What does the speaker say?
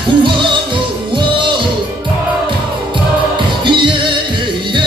Whoa, whoa, whoa. Yeah.